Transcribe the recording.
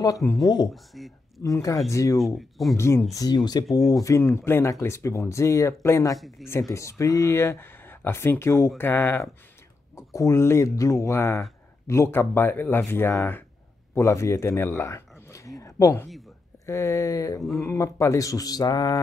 Lòt mo, m ka di w, pou m byen di w, se pou ou vin plen ak Lespri Bondye, plen ak Sentespri, afen ke ou ka koule dlo a, dlo k ap bay lavi a, pou lavi etènèl la. Bon, m ap pale sou sa.